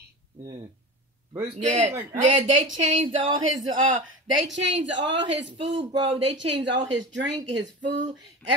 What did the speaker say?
Yeah. But it's crazy, like, they changed all his food, bro. They changed all his drink, his food.